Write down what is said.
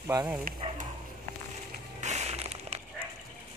បានហើយ។